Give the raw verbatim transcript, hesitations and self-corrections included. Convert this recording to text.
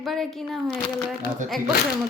একবারে কিনা হয়ে গেল এক- এক আচ্ছা, ঠিক আছে। বছরের মধ্যে।